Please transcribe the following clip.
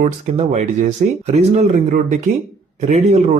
Roads కింద wide చేసి regional ring రోడ్డుకి రేడియల్ రోడ్.